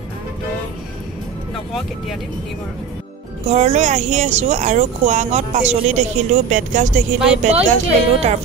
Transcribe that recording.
তো নকওঁ কেতিয়া দিম, দিম আৰু। ঘৰলৈ আহি আছোঁ আৰু খোৱাঙত পাচলি দেখিলোঁ, বেতগাজ দেখিলোঁ, বেতগাজ ল'লোঁ। তাৰ।